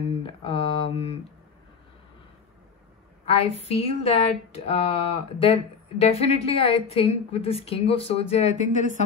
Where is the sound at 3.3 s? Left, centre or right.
Centre.